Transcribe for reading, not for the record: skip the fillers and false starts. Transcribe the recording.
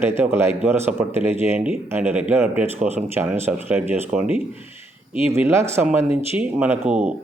అయితే ఒక లైక్ ద్వారా సపోర్ట్ తెలియజేయండి. And regular updates కోసం ఛానల్ని సబ్స్క్రైబ్ చేసుకోండి. ఈ విల్లాకి సంబంధించి మనకు